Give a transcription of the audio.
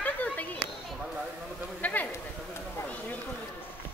ತೆಗಿ.